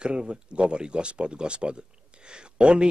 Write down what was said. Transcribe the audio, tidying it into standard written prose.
Krv, govori Gospod, Gospod. Oni